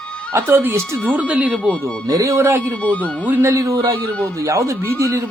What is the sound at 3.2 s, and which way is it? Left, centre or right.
Speech, right.